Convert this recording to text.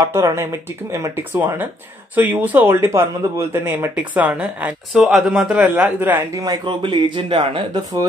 ആണ്, എമെറ്റിക്കും എമെറ്റിക്സും ആണ്. So use already പറഞ്ഞതുപോലെ തന്നെ എമെറ്റിക്സ് ആണ്. സോ അത് മാത്രമല്ല, ഇതൊരു anti microbial agent ആണ്. The